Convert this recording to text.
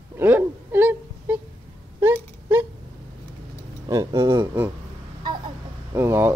លឿនលឿនលឿនលឿនអឺអឺអឺអឺ។